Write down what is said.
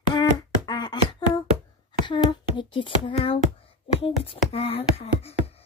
Make it smile, make it smile.